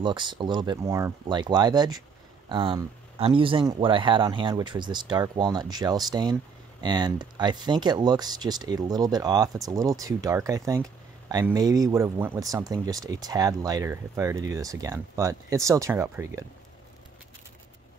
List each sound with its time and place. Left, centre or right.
0.0 s speech: centre